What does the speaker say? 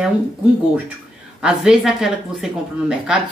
Com gosto. Às vezes aquela que você compra no mercado